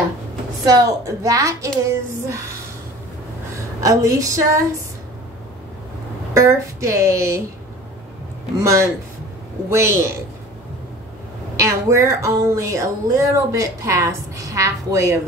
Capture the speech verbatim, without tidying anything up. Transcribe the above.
So that is Alicia's birthday month weigh-in. And we're only a little bit past halfway of